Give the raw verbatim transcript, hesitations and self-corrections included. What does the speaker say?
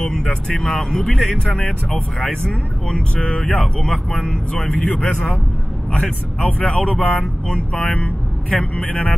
Um das Thema mobile Internet auf Reisen und äh, ja, wo macht man so ein Video besser als auf der Autobahn und beim Campen in der Natur.